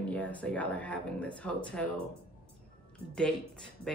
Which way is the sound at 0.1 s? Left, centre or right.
Centre.